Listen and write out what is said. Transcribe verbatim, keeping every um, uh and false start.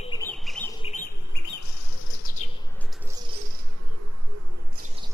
(no speech)